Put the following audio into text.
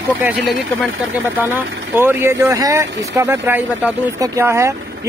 आपको कैसी लगी कमेंट करके बताना। और ये जो है इसका मैं प्राइस बता दूं, इसका क्या है।